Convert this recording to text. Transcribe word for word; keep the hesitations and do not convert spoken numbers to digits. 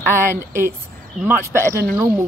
And it's much better than a normal.